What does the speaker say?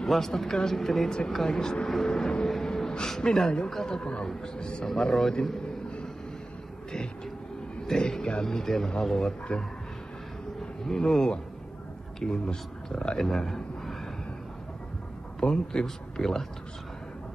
Vastatkaa sitten itse kaikesta. Minä joka tapauksessa varoitin. Tehkää miten haluatte. Minua kiinnostaa enää Pontius Pilatus.